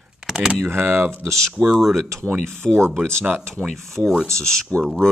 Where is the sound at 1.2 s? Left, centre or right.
Centre.